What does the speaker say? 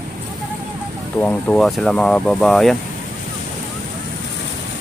Tuwang-tuwa sila mga kababayan.